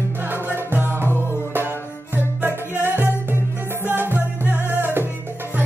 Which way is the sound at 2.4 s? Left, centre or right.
Right.